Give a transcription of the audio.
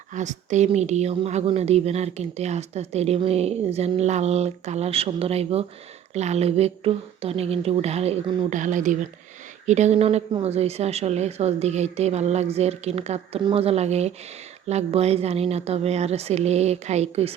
আস্তে মিডিয়াম আগুনে দিবেন আর কিন্তু আস্তে আস্তে এটি যেন লাল কালার সুন্দর আইব, লাল হইব একটু, তখন কিন্তু এগুন উঠা হালাই দিবেন। এটা কিন্তু অনেক মজা হয়েছে আসলে, সস দিয়ে খাইতে ভালো লাগছে আর কিন কাত্তন মজা লাগে লাগবো আমি জানি না, তবে আর ছেলে খাই কইছে।